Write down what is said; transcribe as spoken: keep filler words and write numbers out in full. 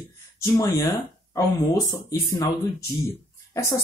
De manhã, almoço e final do dia. Essas